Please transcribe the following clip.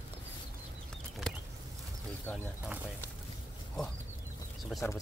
Ikannya sampai wah sebesar-besar.